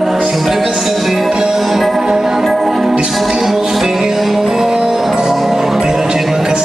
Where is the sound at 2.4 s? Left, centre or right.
Centre.